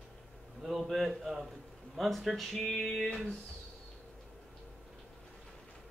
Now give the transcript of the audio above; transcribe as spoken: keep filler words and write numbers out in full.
A little bit of the Munster cheese.